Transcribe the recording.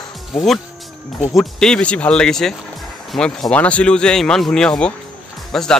বহুত বহুতেই বেছি ভাল লাগিছে। মই ভবা নাছিলোঁ যে ইমান ধুনীয়া হ'ব। বাছ।